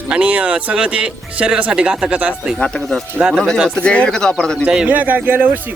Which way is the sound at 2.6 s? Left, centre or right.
Centre.